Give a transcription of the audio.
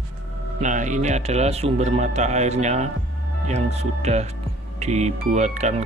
Nah, ini adalah sumber mata airnya yang sudah dibuatkan.